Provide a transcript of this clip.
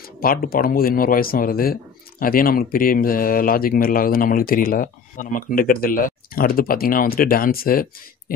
பாட்டு பாடும்போது இன்னொரு வாய்ஸும் வருது. அதே நம்மளுக்கு பெரிய லாஜிக் மாரி ஆகுதுன்னு நம்மளுக்கு தெரியல, அதை நம்ம கண்டுக்கிறது இல்லை. அடுத்து பார்த்திங்கன்னா வந்துட்டு டான்ஸு.